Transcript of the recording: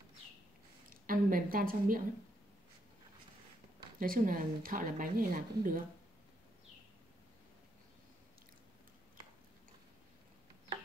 Ăn mềm tan trong miệng ấy. Nói chung là thợ làm bánh này làm cũng được.